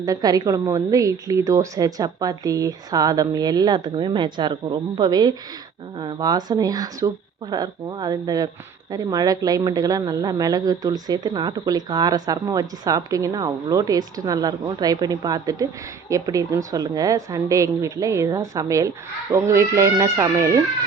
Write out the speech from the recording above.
இந்த கறி குழம்பு வந்து இட்லி, தோசை, சப்பாத்தி, சாதம் எல்லாத்துக்குமே மேட்சாக இருக்கும். ரொம்பவே வாசனையாக சூப்பராக இருக்கும். அது இந்த மாதிரி மழை கிளைமேட்டுக்கெல்லாம் நல்லா மிளகு தூள் சேர்த்து நாட்டுக்கோழி கார சாரமாக வச்சு சாப்பிட்டிங்கன்னா அவ்வளோ டேஸ்ட்டு நல்லாயிருக்கும். ட்ரை பண்ணி பார்த்துட்டு எப்படி இருக்குன்னு சொல்லுங்கள். சண்டே எங்கள் வீட்டில் இதுதான் சமையல். உங்கள் வீட்டில் என்ன சமையல்?